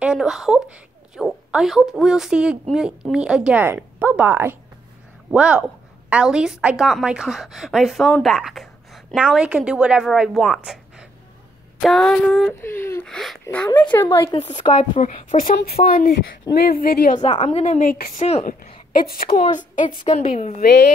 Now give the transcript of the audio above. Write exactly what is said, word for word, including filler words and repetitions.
And hope you, I hope we'll see you me again. Bye-bye. Well, at least I got my my phone back. Now I can do whatever I want. Done. Now make sure to like and subscribe for, for some fun new videos that I'm gonna make soon. It's of course it's gonna be very.